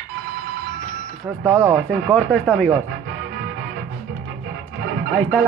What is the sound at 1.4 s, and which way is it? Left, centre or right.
Speech, centre.